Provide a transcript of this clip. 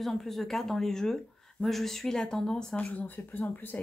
En plus de cartes dans les jeux. Moi, je suis la tendance, hein, je vous en fais plus en plus.